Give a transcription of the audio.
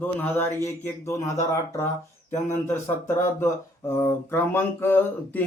2001/1/2018, त्यानंतर 17 क्रमांक.